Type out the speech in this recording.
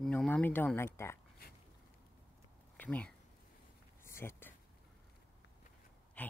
No, Mommy don't like that. Come here. Sit. Hey.